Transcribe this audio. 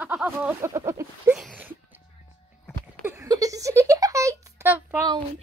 She hates the phone.